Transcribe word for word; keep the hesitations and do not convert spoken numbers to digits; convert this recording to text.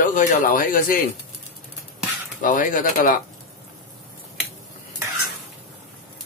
咗佢就留起佢先，留起佢得㗎啦。